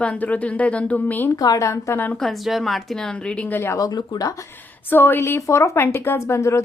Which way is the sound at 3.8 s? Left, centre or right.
Left.